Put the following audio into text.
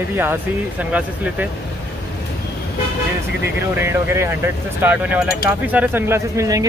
भी यहाँ से ही सनग्लासेस लेते हैं। ये जैसे कि देख रहे हो रेट वगैरह 100 से स्टार्ट होने वाला है। काफ़ी सारे सनग्लासेस मिल जाएंगे।